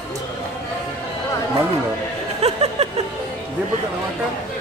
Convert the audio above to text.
Malu lah. Dia pun tak nak makan.